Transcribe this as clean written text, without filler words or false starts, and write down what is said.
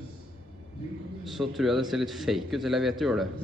Så tror jeg det ser litt fake ut, eller jeg vet det gjør det.